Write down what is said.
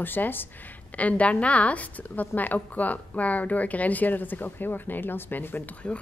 Proces. En daarnaast, wat mij ook, waardoor ik realiseerde dat ik ook heel erg Nederlands ben. Ik ben toch heel erg